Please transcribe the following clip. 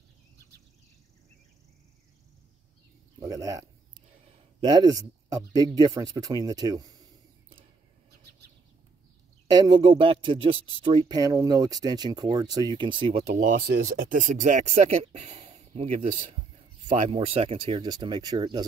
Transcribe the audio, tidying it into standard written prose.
Look at that. That is a big difference between the two. And we'll go back to just straight panel, no extension cord, so you can see what the loss is at this exact second. We'll give this 5 more seconds here just to make sure it doesn't.